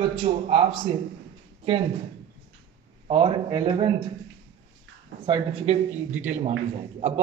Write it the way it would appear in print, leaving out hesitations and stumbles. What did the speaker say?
बच्चों, आपसे 10th और 11th certificate की डिटेल मांगी जाएगी। अब।